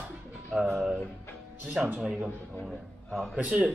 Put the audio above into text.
只想成为一个普通人啊。可是。